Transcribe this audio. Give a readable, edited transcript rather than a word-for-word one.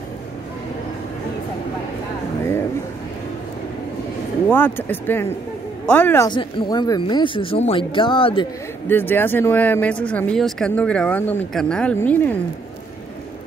A ver. What? Esperen. Hola, hace 9 meses, oh my god. Desde hace 9 meses, amigos, que ando grabando mi canal, miren.